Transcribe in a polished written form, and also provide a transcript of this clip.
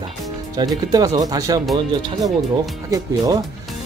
자, 이제 그때 가서 다시 한번 이제 찾아보도록 하겠고요.